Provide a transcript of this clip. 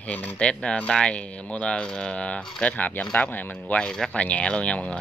Thì mình test tay motor kết hợp giảm tốc này, mình quay rất là nhẹ luôn nha mọi người.